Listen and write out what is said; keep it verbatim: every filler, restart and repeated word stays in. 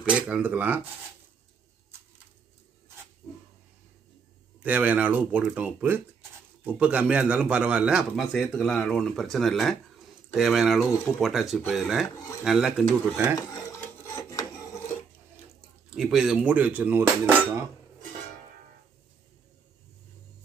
இப்போயே கலந்துக்கலாம். தேவையான அளவு போட்டுக்கிட்டோம். உப்பு உப்பு கம்மியாக இருந்தாலும் பரவாயில்ல, அப்புறமா சேர்த்துக்கலாம், அளவு ஒன்றும் பிரச்சனை இல்லை. தேவையான அளவு உப்பு போட்டாச்சு. இப்போ இதில் நல்லா கிண்டி விட்டுட்டேன். இப்போ இதை மூடி வச்சிடணும் ஒரு அஞ்சு நிமிஷம்.